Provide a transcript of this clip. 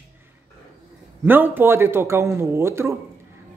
Não pode tocar um no outro.